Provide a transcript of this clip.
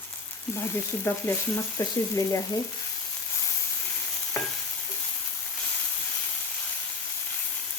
भाजीसुद्धा आपली अशी मस्त शिजलेली आहे.